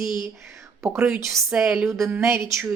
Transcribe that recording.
Покриють все, люди не відчують.